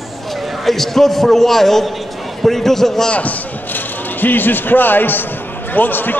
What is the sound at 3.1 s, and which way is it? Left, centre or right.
A man's voice, left.